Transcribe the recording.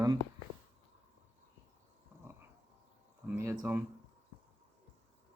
O, tam jedzą.